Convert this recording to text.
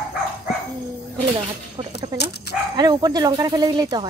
ফেলে দাও হাত, ওটা ফেলো। আরে উপর দিয়ে লঙ্কাটা ফেলে দিলেই তো হয়।